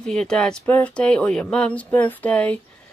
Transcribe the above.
For your dad's birthday or your mum's birthday.